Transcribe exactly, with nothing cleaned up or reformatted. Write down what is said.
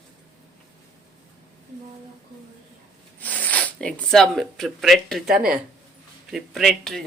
ನಾಲ್ಕೂವರೆ. Exam preparatory ತಾನೇ? Preparatory.